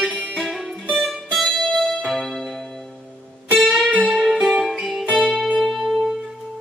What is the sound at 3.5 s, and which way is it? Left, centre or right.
Music, centre.